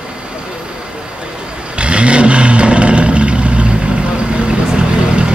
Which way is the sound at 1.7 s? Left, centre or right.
Right.